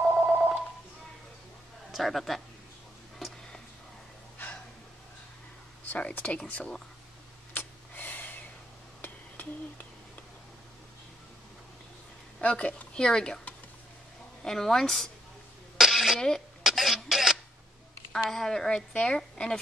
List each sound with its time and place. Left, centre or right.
0.0 s telephone: right
1.9 s speech: centre
5.9 s speech: left
7.5 s snort: left
12.4 s a woman's voice: left
12.9 s a woman's voice: centre
14.4 s a woman's voice: centre
15.8 s a sound: centre
16.2 s a woman's voice: centre
16.6 s a sound: centre
18.3 s a woman's voice: centre
18.9 s a woman's voice: left